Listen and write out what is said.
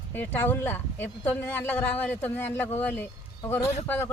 ఈ టౌన్లో ఎప్పుడు 9 గంటలకు రావాలి, 9 గంటలకు పోవాలి. ఒక రోజు 11.